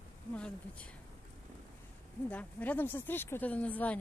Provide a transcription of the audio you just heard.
Может быть. Ну да, рядом со стрижкой вот это название.